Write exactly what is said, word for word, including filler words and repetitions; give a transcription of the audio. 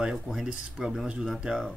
Vai ocorrendo esses problemas durante a,